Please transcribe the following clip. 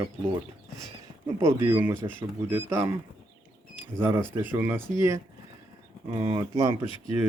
Оплот. Ну, подивимося, що буде там. Зараз те, що у нас є. От, лампочки.